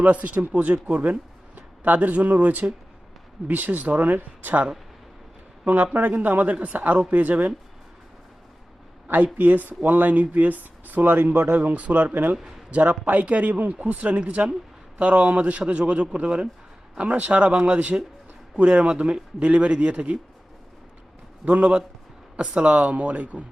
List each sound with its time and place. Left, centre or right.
0.0 s speech: right
5.6 s speech: right
9.0 s speech: right
11.5 s a man's voice: right
21.4 s a man's voice: right